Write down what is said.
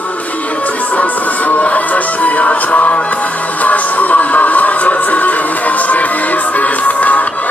Cumhuriyeti sonsuzluğa taşıyacak. Başkumandan Atatürk'ün gençleriyiz biz.